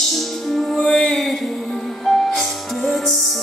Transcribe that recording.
Waiting.